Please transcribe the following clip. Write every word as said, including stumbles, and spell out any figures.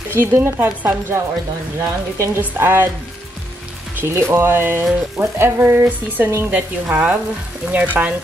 If you do not have ssamjang or doenjang, you can just add chili oil, whatever seasoning that you have in your pantry.